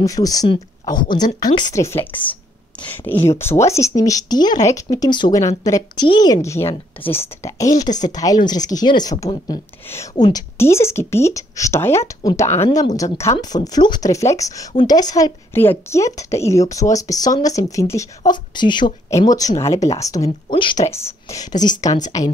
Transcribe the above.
Beeinflussen auch unseren Angstreflex. Der Iliopsoas ist nämlich direkt mit dem sogenannten Reptiliengehirn, das ist der älteste Teil unseres Gehirnes, verbunden. Und dieses Gebiet steuert unter anderem unseren Kampf- und Fluchtreflex und deshalb reagiert der Iliopsoas besonders empfindlich auf psychoemotionale Belastungen und Stress. Das ist ganz einfach.